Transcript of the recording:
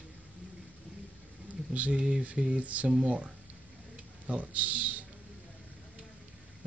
Let me see if he eats some more pellets.